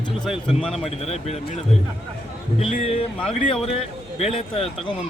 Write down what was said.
ಸಹ ಇಲ್ಲಿ ಸನ್ಮಾನ ಮಾಡಿದ್ದಾರೆ ಬೇಳೆ ಮೇಳದಲ್ಲಿ. ಇಲ್ಲಿ ಮಾಗಡಿ ಅವರೇ ಬೇಳೆ ತಗೊಂಬಂದು.